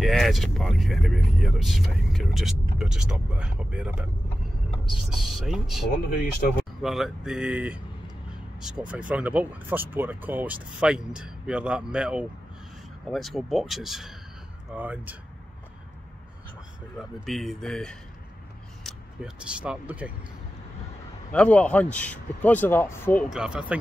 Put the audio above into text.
Yeah, just park it anywhere here, it's fine, because we're just up there a bit. That's the signs. I wonder who used to have. We're at the Scotfife roundabout. The first port of call is to find where that metal electrical box is, and I think that would be the where to start looking. I've got a hunch, because of that photograph, I think